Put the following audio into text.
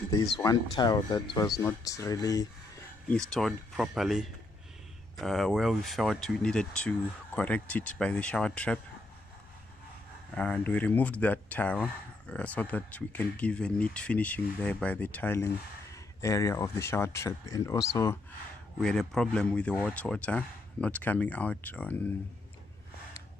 There is one tile that was not really installed properly, where we felt we needed to correct it by the shower trap, and we removed that tile so that we can give a neat finishing there by the tiling area of the shower trap. And also we had a problem with the hot water not coming out on.